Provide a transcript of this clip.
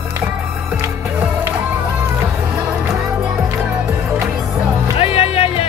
Ay, ay, ay, ay.